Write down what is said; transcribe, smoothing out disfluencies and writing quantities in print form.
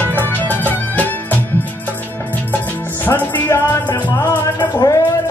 संधियान मान भोर।